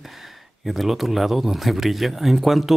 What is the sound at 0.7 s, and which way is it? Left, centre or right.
Speech, centre.